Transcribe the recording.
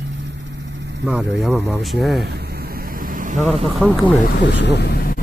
まあでも山もあるしね。なかなか環境のええとこですよ。